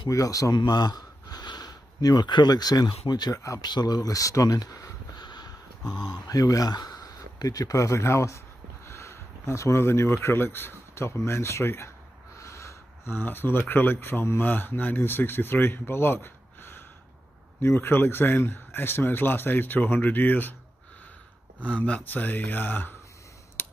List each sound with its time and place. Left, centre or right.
0.1 s speech: left
0.6 s speech: left
5.1 s speech: left
12.4 s a sound: left
14.0 s speech: left
21.6 s speech: centre
23.6 s a sound: left